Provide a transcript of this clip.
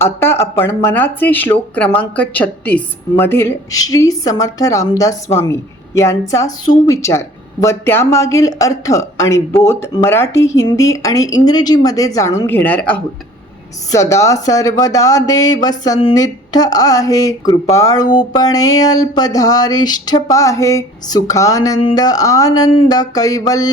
आता आपण मनाचे श्लोक क्रमांक 36 मधील श्री समर्थ रामदास स्वामी यांचा सुविचार व त्यामागील अर्थ आणि बोध मराठी, हिंदी आणि इंग्रजीमध्ये जाणून घेणार आहोत. सदा सर्वदा देव सन्निध आहे, कृपाळूपणे अल्पधारिष्ठ पाहे, सुखानंद आनंद कैवल्य.